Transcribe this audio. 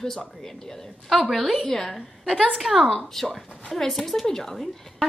To a soccer game together. Oh, really? Yeah. That does count. Sure. Anyways, here's like my drawing.